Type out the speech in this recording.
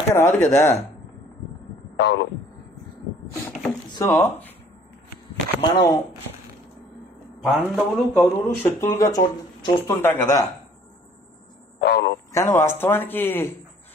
రాదు కదా. అవును. సో మనం పాండవులు కౌరవులు శత్రువులుగా చూస్తుంటాం కదా. అవును. కానీ వాస్తవానికి